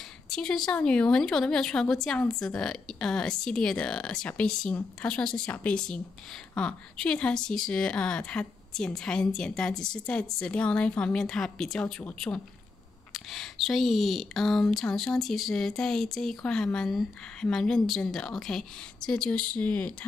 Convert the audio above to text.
青春少女，我很久都没有穿过这样子的系列的小背心，它算是小背心啊，所以它其实它剪裁很简单，只是在质量那一方面它比较着重。所以厂商其实在这一块还蛮认真的。OK，这就是它。